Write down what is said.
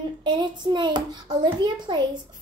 In its name, Olivia Plays.